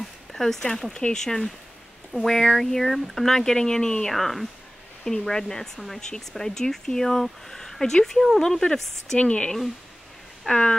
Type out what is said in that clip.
Post-application wear here. I'm not getting any redness on my cheeks, but I do feel a little bit of stinging.